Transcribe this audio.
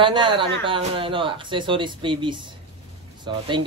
Na, marami pang accessories freebies. So, thank